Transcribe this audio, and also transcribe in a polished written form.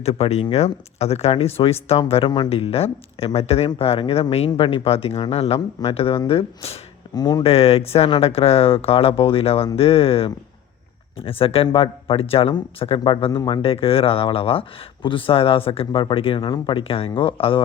படிங்க. அதுக்காண்டி சொய்ஸ் தான் வருமண்டி இல்லை, மற்றதையும் பாருங்கள். இதை மெயின் பண்ணி பார்த்தீங்கன்னா எல்லாம் மற்றது வந்து 3 எக்ஸாம் நடக்கிற காலப்பகுதியில் வந்து செகண்ட் பார்ட் படித்தாலும் செகண்ட் பார்ட் வந்து மண்டேக்கு ஏறாது அவ்வளோவா. புதுசாக ஏதாவது செகண்ட் பார்ட் படிக்கிறதுனாலும் படிக்காதீங்கோ. அது.